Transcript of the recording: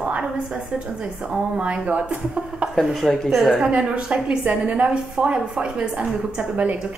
Oh, du bist bei Switch und so. Ich so, oh mein Gott. Das kann nur schrecklich sein. Das kann ja nur schrecklich sein. Und dann habe ich vorher, bevor ich mir das angeguckt habe, überlegt, okay,